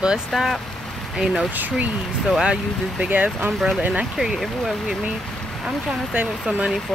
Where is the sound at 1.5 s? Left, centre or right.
Right.